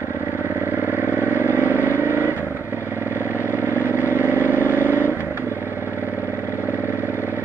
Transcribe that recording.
(no speech)